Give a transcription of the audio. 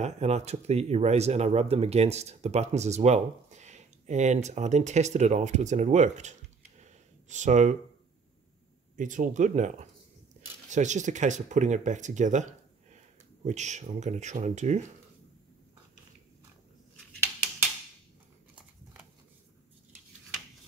And I took the eraser and I rubbed them against the buttons as well. And I then tested it afterwards and it worked. So it's all good now. So it's just a case of putting it back together, which I'm going to try and do.